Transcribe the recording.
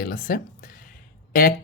আছে। এক।